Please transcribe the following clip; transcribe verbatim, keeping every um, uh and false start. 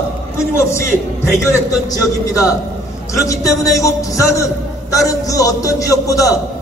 끊임없이 대결했던 지역입니다. 그렇기 때문에 이곳 부산은 다른 그 어떤 지역보다